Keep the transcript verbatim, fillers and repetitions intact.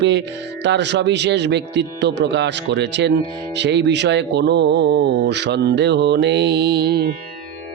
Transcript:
তার সবিশেষ ব্যক্তিত্ব প্রকাশ করেছেন, সেই বিষয়ে কোনো সন্দেহ নেই।